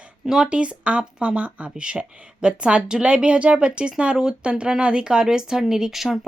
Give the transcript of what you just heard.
Notice આપવામાં આવી છે. ગત 7 જુલાઈ 2025ના રોજ તંત્રના અધિકારીઓએ સ્થળ નિરીક્ષણ.